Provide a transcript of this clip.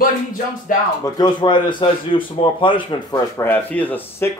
But he jumps down. But Ghost Rider decides to do some more punishment first, perhaps. He is a sick